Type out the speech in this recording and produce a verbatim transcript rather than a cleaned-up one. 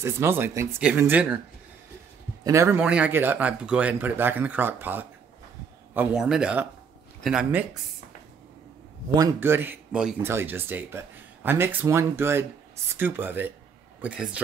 It smells like Thanksgiving dinner. And every morning I get up and I go ahead and put it back in the crock pot. I warm it up and I mix one good, well, you can tell he just ate, but I mix one good scoop of it with his